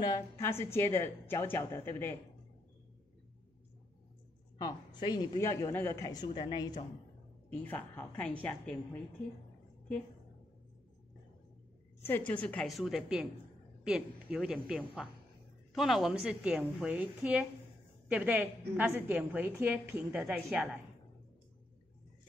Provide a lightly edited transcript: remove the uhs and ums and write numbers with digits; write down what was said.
呢，它是接的角角的，对不对？好，所以你不要有那个楷书的那一种笔法。好，看一下，点回贴贴，这就是楷书的变有一点变化。通常我们是点回贴，对不对？它是点回贴平的再下来。